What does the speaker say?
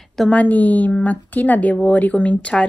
Domani mattina devo ricominciare.